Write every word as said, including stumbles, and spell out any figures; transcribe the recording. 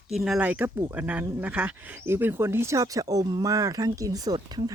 กินอะไรก็ปลูกอันนั้นนะคะอิ๋วเป็นคนที่ชอบชะอมมากทั้งกินสดทั้ง